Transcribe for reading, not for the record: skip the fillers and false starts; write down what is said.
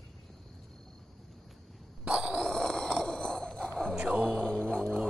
Joe.